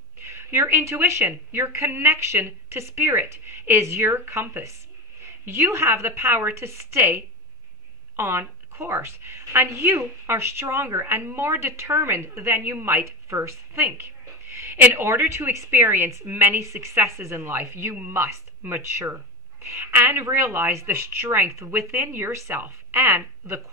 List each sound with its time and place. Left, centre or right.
0.2 s a woman's voice: right
13.9 s a sound: right
15.0 s a woman's voice: right
15.7 s a woman's voice: right
16.5 s a woman's voice: right